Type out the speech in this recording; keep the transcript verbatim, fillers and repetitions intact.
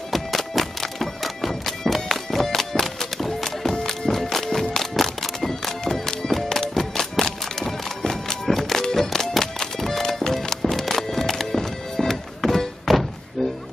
(no speech)